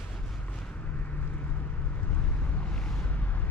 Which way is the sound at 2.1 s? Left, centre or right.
Left.